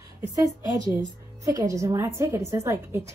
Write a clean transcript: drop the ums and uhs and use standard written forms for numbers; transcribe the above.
It says edges, thick edges, and when I take it, it says like it